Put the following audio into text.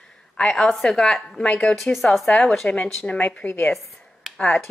I also got my go-to salsa, which I mentioned in my previous